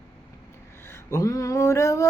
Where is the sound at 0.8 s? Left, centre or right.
Left.